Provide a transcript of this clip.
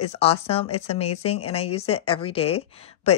is awesome. It's amazing, and I use it every day. But